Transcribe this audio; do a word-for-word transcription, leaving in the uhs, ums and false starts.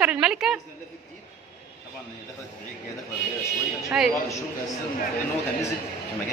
الملكة. بإذن الله في جديد. طبعا هي دخلت العيد الجاية داخله الغيرة شوية عشان أيوة. بعض الشغل أساسا المفروض ان هو كان نزل في مجال.